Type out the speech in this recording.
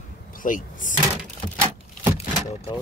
Plates. So those.